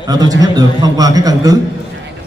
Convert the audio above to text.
Tôi xin phép được thông qua cái căn cứ.